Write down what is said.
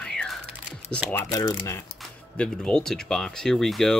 This is a lot better than that Vivid Voltage box. Here we go.